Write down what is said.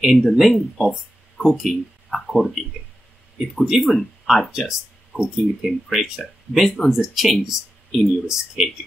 and the length of cooking accordingly. It could even adjust cooking temperature based on the changes in your schedule.